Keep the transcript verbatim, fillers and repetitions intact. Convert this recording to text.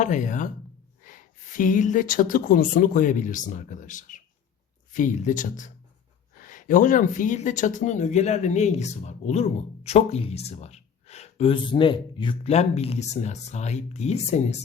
Araya fiilde çatı konusunu koyabilirsin arkadaşlar. Fiilde çatı. E hocam, fiilde çatının ögelerle ne ilgisi var? Olur mu? Çok ilgisi var. Özne, yüklem bilgisine sahip değilseniz.